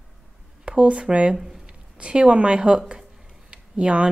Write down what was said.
Pull through, 2 on my hook, yarn